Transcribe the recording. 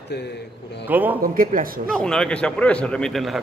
¿Cómo? ¿Con qué plazos? No, una vez que se apruebe se remiten las